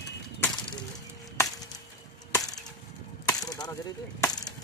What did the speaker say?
Kurang darah jadi dia.